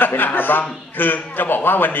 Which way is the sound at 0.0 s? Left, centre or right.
Left.